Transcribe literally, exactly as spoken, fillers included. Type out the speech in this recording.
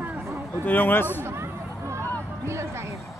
Goed jongens. Milo is daar eerst.